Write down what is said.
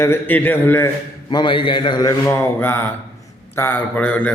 এটা হলে মামা এই গাড়িটা হলে নওগাঁ, তারপরে ওটা।